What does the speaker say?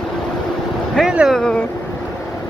Hello.